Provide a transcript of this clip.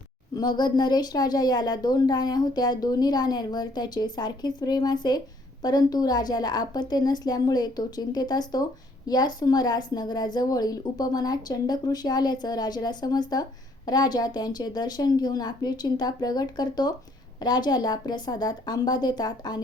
मगध नरेश राजा याला दोन राण्या होत्या. दोन्ही राण्यांवर त्याचे सारखेच प्रेम असे. परंतु राजाला अपत्य नसल्यामुळे तो चिंतेत असतो. याच सुमारास नगराजवळील उपवनात चंडक ऋषी आल्याचं राजाला समजतं. राजा त्यांचे दर्शन घेऊन आपली चिंता प्रगट करतो. राजाला प्रसादात आंबा देतात आणि.